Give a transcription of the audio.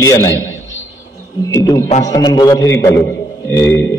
দিয়া নাই, কিন্তু 5টামান বজাত হেৰি পালো এই।